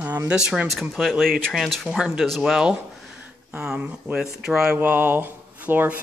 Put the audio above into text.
This room's completely transformed as well, with drywall, floor.